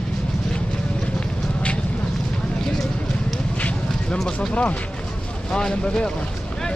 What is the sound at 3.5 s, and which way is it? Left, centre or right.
Vehicle, left.